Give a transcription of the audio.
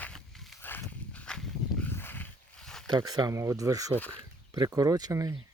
Так само от вершок прикорочений.